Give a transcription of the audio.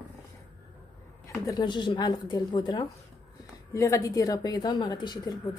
حنا درنا جوج معالق ديال البودره، اللي غادي يديرها بيضة ما غاديش يدير البودره.